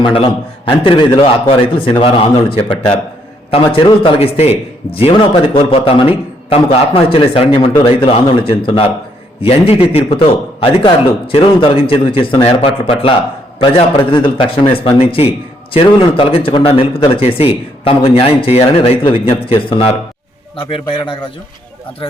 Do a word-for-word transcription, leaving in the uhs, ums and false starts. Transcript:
మండలం అంతర్వేదిలో ఆక్వా రైతులు శనివారం ఆందోళన చేపట్టారు. తమ చెరువులు తొలగిస్తే జీవనోపాధి కోల్పోతామని, తమకు ఆత్మహత్యలే శరణ్యమంటూ రైతులు ఆందోళన చెందుతున్నారు. ఎన్జీటీ తీర్పుతో అధికారులు చెరువులను తొలగించేందుకు చేస్తున్న ఏర్పాట్ల పట్ల ప్రజాప్రతినిధులు తక్షణమే స్పందించి చెరువులను తొలగించకుండా నిలుపుదల చేసి తమకు న్యాయం చేయాలని రైతులు విజ్ఞప్తి చేస్తున్నారు. నా పేరు బైరా నాగరాజు. అంతర్వేది.